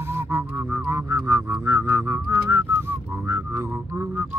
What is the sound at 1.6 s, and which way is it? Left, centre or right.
Whistling, right.